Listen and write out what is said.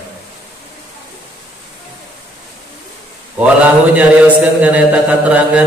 Qalahu nyarioskeun kana eta katerangan.